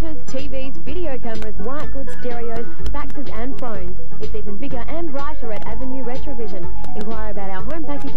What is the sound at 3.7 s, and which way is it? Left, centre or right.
Speech, right.